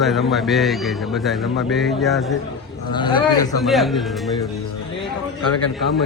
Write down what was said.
બધા જમવા બેસી ગઈ છે, બધા જમવા બેસી ગયા છે. અને પીરસવામાં લાગી છે મયુર, કારણ કે કામ.